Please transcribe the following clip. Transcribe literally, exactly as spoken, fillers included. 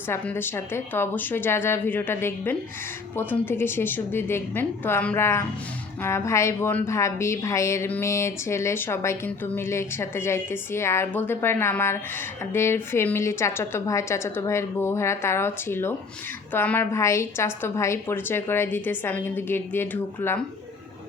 আপনাদের সাথে। তো অবশ্যই যা যা ভিডিওটা দেখবেন প্রথম থেকে শেষ অবধি দেখবেন। তো আমরা ভাই বোন, ভাবি, ভাইয়ের মেয়ে, ছেলে সবাই কিন্তু মিলে একসাথে যাইতেছি। আর বলতে পারেন আমাদের ফ্যামিলি, চাচাতো ভাই, চাচাতো ভাইয়ের বউ হেরা তারাও ছিল। তো আমার ভাই, চাচাতো ভাই পরিচয় করাই দিতেছে, আমি কিন্তু গেট দিয়ে ঢুকলাম।